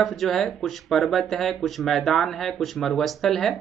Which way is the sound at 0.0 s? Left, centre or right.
Centre.